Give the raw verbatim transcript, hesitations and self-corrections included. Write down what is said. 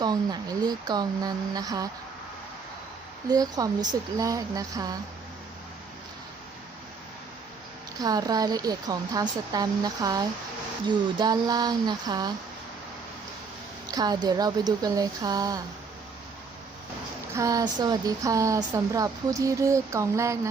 กองไหนเลือกกองนั้นนะคะ เลือกความรู้สึกแรกนะคะ ค่ะรายละเอียดของ Time Stamp นะคะ อยู่ด้านล่างนะคะ ค่ะเดี๋ยวเราไปดูกันเลยค่ะ ค่ะ สวัสดีค่ะสำหรับผู้ที่เลือกกองแรกนะ